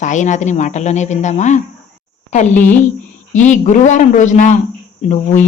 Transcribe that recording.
సాయినాథుని మాటల్లోనే విందామా? తల్లి, ఈ గురువారం రోజున నువ్వు